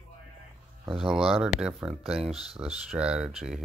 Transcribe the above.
There's a lot of different things to the strategy